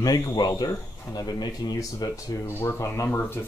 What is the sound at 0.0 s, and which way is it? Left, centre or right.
Speech, left.